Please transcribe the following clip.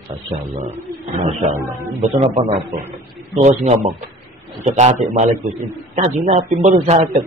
Masya Allah, Masya Allah. Mboten napa-napa. Terus ngomong, cekake malih Gusti. Kanjeng Nabi mboten saged.